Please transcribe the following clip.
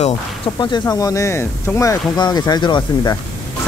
첫 번째 상어는 정말 건강하게 잘 들어갔습니다.